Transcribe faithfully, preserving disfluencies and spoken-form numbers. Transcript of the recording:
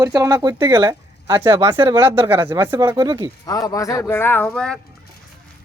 পরিচালনা করতে গেলে আচ্ছা বাঁশের বেড়ার দরকার আছে, বাঁশের বেড়া করবে কি? হ্যাঁ, বাঁশের বেড়া হবে।